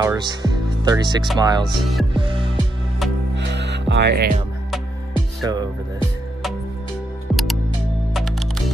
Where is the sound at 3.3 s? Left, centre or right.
Right.